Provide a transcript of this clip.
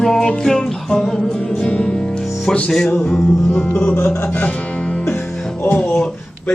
Broken heart for sale. โอ้เป็น